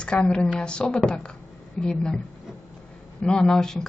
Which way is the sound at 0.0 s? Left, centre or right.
Centre.